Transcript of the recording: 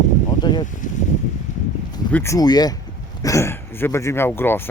On tak jak wyczuje, że będzie miał grosza.